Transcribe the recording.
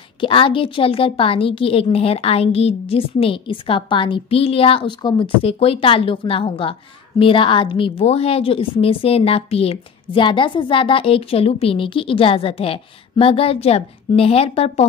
कि आगे चलकर पानी की एक नहर आएंगी, जिसने इसका पानी पी लिया उसको मुझसे कोई ताल्लुक़ ना होगा। मेरा आदमी वो है जो इसमें से ना पिए, ज़्यादा से ज़्यादा एक चलू पीने की इजाज़त है। मगर जब नहर पर।